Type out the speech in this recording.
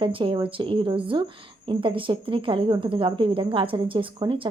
చేయవచ్చు. ఈరోజు ఇంతటి శక్తిని కలిగి ఉంటుంది కాబట్టి ఈ విధంగా ఆచరించేసుకొని.